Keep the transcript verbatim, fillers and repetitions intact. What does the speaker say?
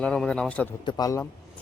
আল্লাহর মধ্যে নামাজটা ধরতে পারলাম।